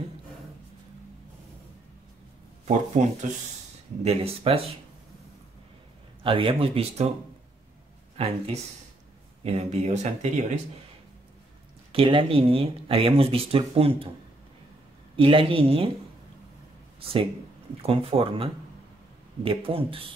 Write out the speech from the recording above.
Por puntos del espacio. Habíamos visto antes, en los videos anteriores, que la línea, habíamos visto el punto, y la línea se conforma de puntos.